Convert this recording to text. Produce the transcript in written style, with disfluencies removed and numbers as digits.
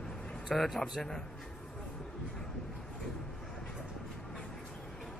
出一集先啦。